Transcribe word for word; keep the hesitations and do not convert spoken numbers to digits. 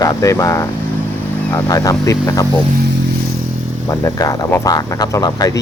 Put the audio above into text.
กาสได้มา อ่าถ่ายทำคลิปนะครับผม บรรยากาศเอามาฝากนะครับสำหรับใครที่